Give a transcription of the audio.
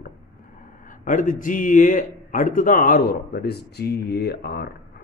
அடுத்து ஜிஏ, அடுத்து தான் ஆர் வரும். That is GAR.